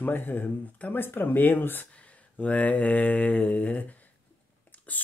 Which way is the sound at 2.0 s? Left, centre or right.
Left.